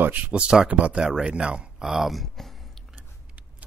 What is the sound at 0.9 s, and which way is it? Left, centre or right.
Speech, centre.